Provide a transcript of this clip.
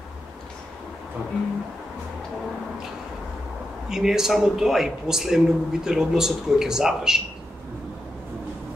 И не е само тоа, и после е многу битен односот кој ќе завршат.